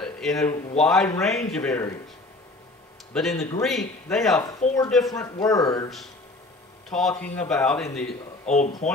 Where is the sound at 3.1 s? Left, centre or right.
Centre.